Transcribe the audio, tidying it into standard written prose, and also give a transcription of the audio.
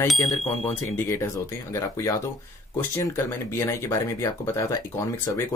के अंदर कौन कौन से इंडिकेटर्स होते हैं, अगर आपको याद हो क्वेश्चन, कल मैंने बीएनआई के बारे में भी आपको बताया था, इकोनॉमिक सर्वे को।